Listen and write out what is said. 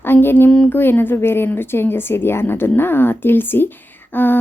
ಹಂಗೆ ನಿಮಗೂ ಏನಾದರೂ ಬೇರೆ ಏನಾದರೂ ಚೇಂಜಸ್ ಇದೆಯಾ ಅನ್ನೋದನ್ನು ತಿಳಿಸಿ.